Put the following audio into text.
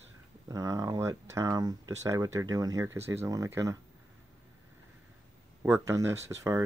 I'll let Tom decide what they're doing here because he's the one that kind of worked on this as far